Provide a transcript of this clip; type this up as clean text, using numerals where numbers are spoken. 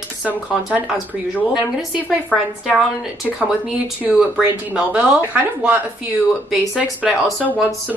Some content as per usual. And I'm gonna see if my friend's down to come with me to Brandy Melville. I kind of want a few basics, but I also want some